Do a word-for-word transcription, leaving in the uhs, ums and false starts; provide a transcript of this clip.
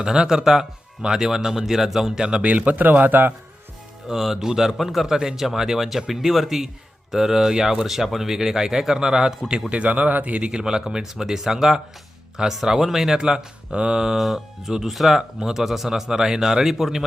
आराधना करता, महादेवांना मंदिरात जाऊन त्यांना बेलपत्र वाहता, अ, दूध अर्पण करता त्यांच्या महादेवांच्या पिंडीवरती. तर अ, यावर्षी आपण वेगळे काय काय करणार आहात, कुठे कुठे जाणार आहात, हे देखील मला कमेंट्समध्ये सांगा. हा श्रावण महिन्यातला अ, जो दुसरा महत्त्वाचा सण असणार आहे नारळी पौर्णिमा.